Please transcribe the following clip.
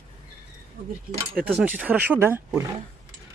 Это значит хорошо, да, Оля? Да.